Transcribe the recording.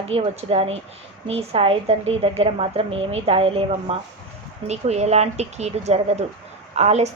దాగేయవచ్చు గాని నీ సాయి తండ్రి దగ్గర మాత్రం ఏమీ దాయలేవమ్మా. నీకు ఎలాంటి కీడు జరగదు. ఆలస్యం.